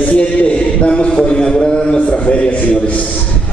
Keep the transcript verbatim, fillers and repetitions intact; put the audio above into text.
Siete, damos por inaugurada nuestra feria, señores.